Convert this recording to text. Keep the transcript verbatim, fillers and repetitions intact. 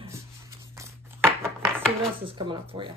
Let's see what else is coming up for you.